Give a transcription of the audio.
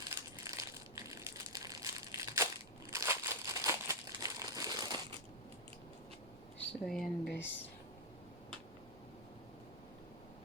So, ayan guys.